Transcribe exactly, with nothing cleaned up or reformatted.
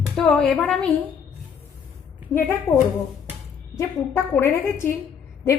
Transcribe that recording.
তো এবার আমি যেটা করব, যে পুরটা করে রেখেছি।